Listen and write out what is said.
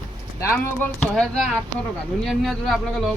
দাম হৈ গ'ল 6800 টকা। ধুনীয়া ধুনীয়া যোৰা আপোনালোকে ল'ব।